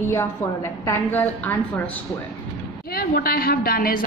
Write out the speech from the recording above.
Area for a rectangle and for a square. Here what I have done is